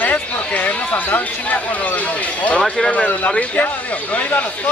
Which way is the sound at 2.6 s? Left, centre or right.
Centre.